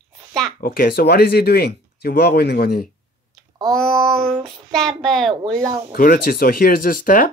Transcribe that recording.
Step. Okay, so what is he doing? 지금 뭐 하고 있는 거니? 스텝을 올라오고. 그렇지. So here's the step.